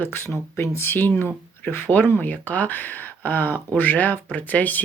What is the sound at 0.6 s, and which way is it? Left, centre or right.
Speech, left.